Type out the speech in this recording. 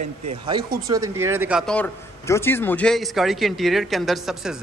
इंतहाई खूबसूरत इंटीरियर दिखाता हूँ। और जो चीज़ मुझे इस गाड़ी के इंटीरियर के अंदर सबसे